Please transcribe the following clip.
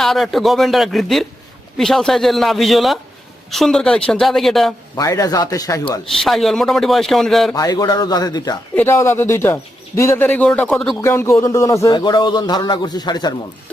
আর একটা গভেন্ডার আকৃতির বিশাল সাইজের নাভিজোলা, সুন্দর কালেকশন। যা দেখি এটা ভাইটা জাতে শাহিওয়াল। শাহিওয়াল। মোটামুটি বয়স কেমন এটার? ভাই গোড়ারও দাঁতে দুইটা। এটাও দাঁতে দুইটা। দুই দাঁতের এই গরুটা কতটুকু কেমন কি ওজন টোজন আছে? ভাই গোড়া ওজন ধারণা করছি 4.5 মণ।